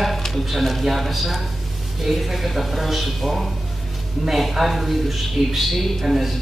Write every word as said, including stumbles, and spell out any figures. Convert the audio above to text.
Τον ξαναδιάβασα και ήρθα κατά πρόσωπο με άλλου είδους ύψη, αναζητήσεις.